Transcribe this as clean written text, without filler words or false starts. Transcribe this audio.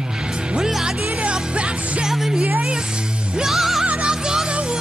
Well, I get up at 7, yes. Lord, I go to